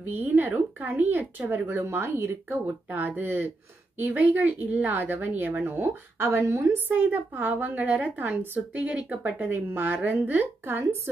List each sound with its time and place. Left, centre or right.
0.0 s speech: right
1.7 s speech: right
2.6 s a woman's voice: right
6.7 s a woman's voice: right